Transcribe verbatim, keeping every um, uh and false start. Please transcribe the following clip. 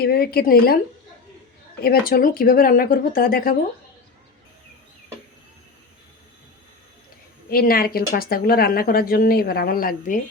এভাবে কেটে নিলাম। এবার চলুন কিভাবে রান্না করব তা দেখাবো। এই নারকেল পাস্তাগুলো রান্না করার জন্য এবার আমার লাগবে।